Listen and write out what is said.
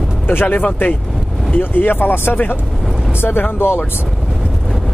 Eu já levantei. E ia falar $700.